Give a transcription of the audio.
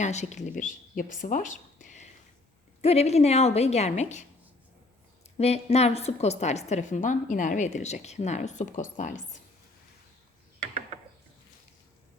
Şekilli bir yapısı var. Görevi linea alba'yı germek ve nervus subcostalis tarafından inerve edilecek. Nervus subcostalis.